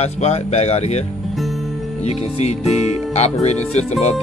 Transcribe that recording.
Hotspot back out of here. You can see the operating system of